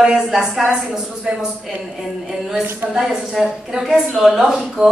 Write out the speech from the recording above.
Las caras que nosotros vemos en nuestras pantallas. O sea, creo que es lo lógico.